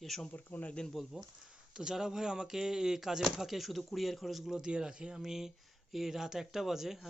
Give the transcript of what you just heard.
এ সম্পর্কে অন্য একদিন বলবো। তো যারা ভাই আমাকে এই কাজের ফাঁকে শুধু কুরিয়ার খরচগুলো দিয়ে রাখে, আমি এই রাত 1টা বাজে।